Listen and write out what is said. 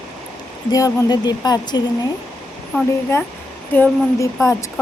ದೇವ್ರ ಮುಂದೆ ದೀಪ ಹಚ್ಚಿದ್ದೀನಿ ನೋಡಿ. ಈಗ ದೇವ್ರ ಮುಂದೆ ದೀಪ.